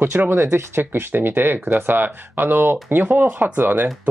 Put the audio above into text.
こちらもね、ぜひチェックしてみてください。日本発はね、